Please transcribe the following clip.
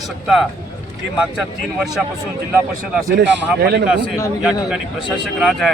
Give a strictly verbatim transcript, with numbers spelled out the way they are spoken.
शकता की मागच्या तीन वर्षापासून जिल्हा परिषद असेल का महापालिका असेल, या ठिकाणी प्रशासक राज आहे.